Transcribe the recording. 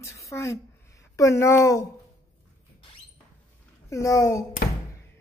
To find. But no. No.